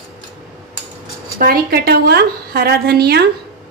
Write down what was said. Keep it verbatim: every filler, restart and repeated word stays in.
बारीक कटा हुआ हरा धनिया।